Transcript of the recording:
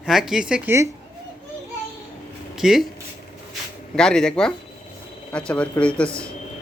হ্যাঁ, কি সে কি কি গাড়ি দেখবা? আচ্ছা, বের করে দিতেছি।